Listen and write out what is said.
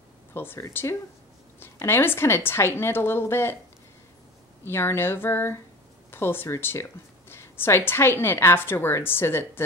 Pull through two. And I always kind of tighten it a little bit. Yarn over, pull through two. So I tighten it afterwards so that